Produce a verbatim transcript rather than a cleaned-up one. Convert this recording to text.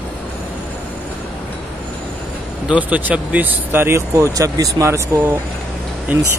दोस्तों छब्बीस तारीख को, छब्बीस मार्च को।